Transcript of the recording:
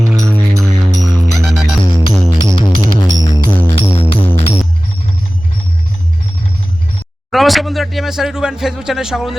নমস্কার বন্ধুরা, TMS YouTube and Facebook channel সকল।